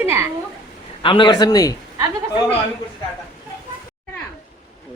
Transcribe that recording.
না। আপনি করছেন নি? আপনি করছেন? আমি করছি টাটা।